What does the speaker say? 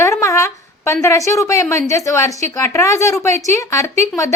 दरमहा 1500 रुपये म्हणजेच वार्षिक 18,000 रुपयाची आर्थिक मदत.